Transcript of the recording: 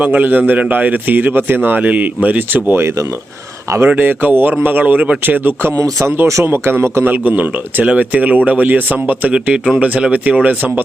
നിന്ന് 2024 മരിച്ചുപോയതെന്ന്. അവരുടെയൊക്കെ ഓർമ്മകൾ ഒരുപക്ഷെ ദുഃഖവും സന്തോഷവുമൊക്കെ നമുക്ക് നൽകുന്നുണ്ട്. ചില വ്യക്തികളിലൂടെ വലിയ സമ്പത്ത് കിട്ടിയിട്ടുണ്ട്, ചില വ്യക്തികളുടെ സമ്പത്ത്.